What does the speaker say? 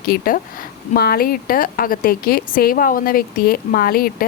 മാലയിട്ട് അകത്തേക്ക് സേവ് ആവുന്ന വ്യക്തിയെ മാലയിട്ട്.